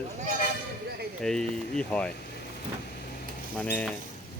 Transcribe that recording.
এই হয় মানে।